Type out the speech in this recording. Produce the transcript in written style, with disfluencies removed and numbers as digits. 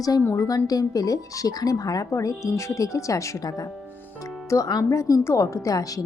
যাই মুরুগান টেম্পেলে, সেখানে ভাড়া পড়ে 300 থেকে 400 টাকা। তো আমরা কিন্তু অটোতে আসি।